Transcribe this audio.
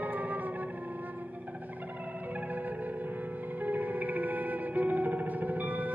(no speech)